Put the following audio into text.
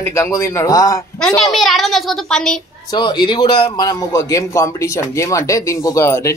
గంగు తిన్నాడు. అంటే మీరు అర్థం చేసుకోవచ్చు పంది. సో ఇది కూడా మనం ఒక game competition. Game అంటే దీనికి ఒక రెడ్.